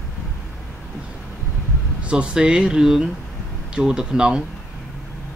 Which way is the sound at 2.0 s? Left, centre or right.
Centre.